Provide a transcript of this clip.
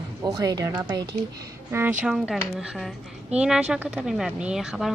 โอเค เดี๋ยวเราไปที่หน้าช่องกันนะคะ นี่หน้าช่องก็จะเป็นแบบนี้นะคะบ้าน